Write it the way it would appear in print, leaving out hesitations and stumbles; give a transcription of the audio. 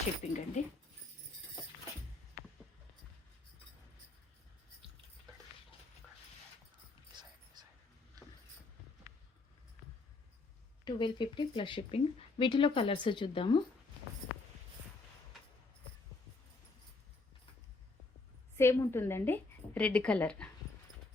Shipping అండి. 1250 plus shipping. వీటిలో colours చూద్దాము. సేమ్ ఉంటుందండి, రెడ్ కలర్.